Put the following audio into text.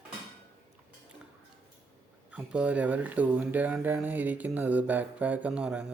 അപ്പോൾ ലെവൽ 2-ന്റെ കൊണ്ടാണ് ഇരിക്കുന്നത് ബാക്ക് പാക്ക് എന്ന് പറയുന്നത്.